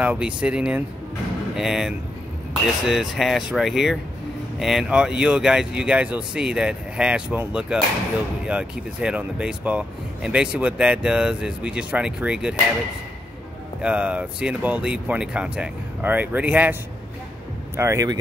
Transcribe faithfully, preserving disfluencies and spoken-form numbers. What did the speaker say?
I'll be sitting in, and this is Hash right here. And uh, you guys, you guys will see that Hash won't look up. He'll uh, keep his head on the baseball. And basically what that does is we just trying to create good habits. Uh, seeing the ball leave point of contact. All right, ready, Hash? All right, here we go.